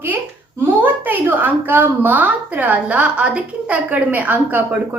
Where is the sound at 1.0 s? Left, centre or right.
Right.